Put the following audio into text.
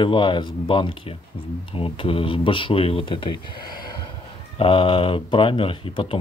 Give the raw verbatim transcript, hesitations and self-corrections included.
С банки, вот, с большой вот этой а, праймер, и потом.